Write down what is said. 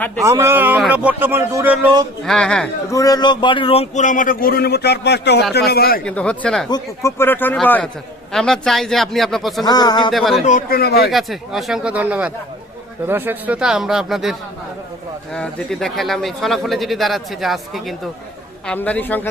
আমরা বর্তমান দূরের লোক। হ্যাঁ হ্যাঁ দূরের লোক, বাড়ির রংপুর, আমাদের গরু নেবো 4-5টা, হচ্ছে না ভাই। কিন্তু হচ্ছে না। খুব খুব পেরেশানি ভাই। আচ্ছা, আমরা চাই যে আপনি আপনার পছন্দ করে কিনতে পারেন। পছন্দ হচ্ছে না ভাই। ঠিক আছে, অসংখ্য ধন্যবাদ। তো দর্শক শ্রোতা, আমরা আপনাদের যেটি দেখালাম এই ফলাফলে যেটি দাঁড়াচ্ছে যে আজকে কিন্তু আমদানি সংখ্যা।